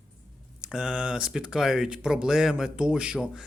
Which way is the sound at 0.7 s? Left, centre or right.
Right.